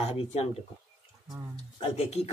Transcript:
हरिश्चंद्र के कहलकै की।